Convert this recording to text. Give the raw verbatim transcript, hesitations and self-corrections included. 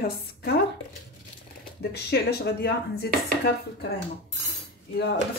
السكر، داكشي علاش غادي نزيد السكر في الكريمة. الا.